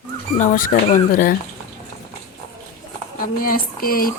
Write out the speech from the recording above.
নমস্কার বন্ধুরা, আমি আজকে এই